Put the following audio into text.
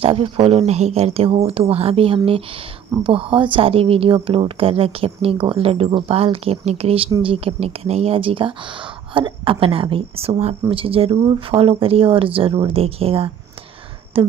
पे फॉलो नहीं करते हो तो वहाँ भी हमने बहुत सारी वीडियो अपलोड कर रखी है अपने लड्डू गोपाल के, अपने कृष्ण जी के, अपने कन्हैया जी का और अपना भी। सो वहाँ पे मुझे ज़रूर फॉलो करिए और ज़रूर देखिएगा। तो।